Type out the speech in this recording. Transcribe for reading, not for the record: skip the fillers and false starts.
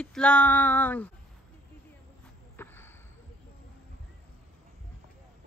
Lang.